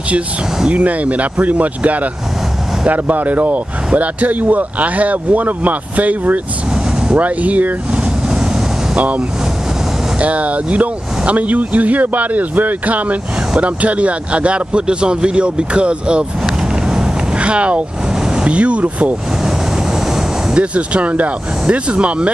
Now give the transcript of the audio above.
You name it. I pretty much got about it all. But I tell you what, I have one of my favorites right here. You don't, I mean, you hear about it, it's very common, but I'm telling you, I gotta put this on video because of how beautiful this has turned out. This is my